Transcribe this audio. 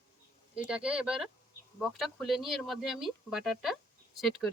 এটাকে এবার বক্সটা খুলে নিয়ে এর মধ্যে আমি বাটারটা সেট করে।